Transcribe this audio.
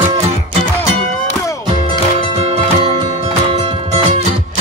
(no speech)